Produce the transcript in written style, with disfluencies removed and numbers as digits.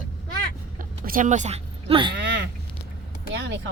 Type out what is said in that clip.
มา บ่ฉันบ่ซะมา ยังนี่เขา